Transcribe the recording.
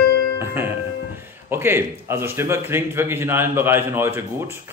Okay, also Stimme klingt wirklich in allen Bereichen heute gut.